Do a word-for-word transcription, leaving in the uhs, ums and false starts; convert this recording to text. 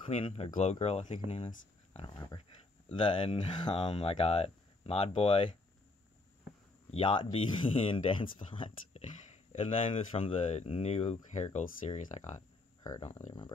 Queen, or Glow Girl, I think her name is. I don't remember. Then um, I got Mod Boy, Yacht B B, and Dance Bot. And then from the new Hair Goals series, I got her. I don't really remember.